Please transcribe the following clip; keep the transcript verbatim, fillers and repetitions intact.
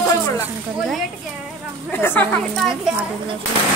Celebration କରିବା। ଦଶହରା ମନେଇବା, ମା ଦୁର୍ଗାକୁ।